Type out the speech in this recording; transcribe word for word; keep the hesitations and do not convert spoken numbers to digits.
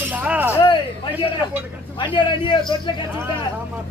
ஏய் வண்டியடா போட்டு வண்டியடா நீ தொட்டில கடிச்சு விட்ட. ஆமா.